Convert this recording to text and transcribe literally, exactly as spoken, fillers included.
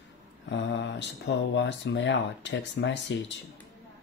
Uh, support voicemail, text message.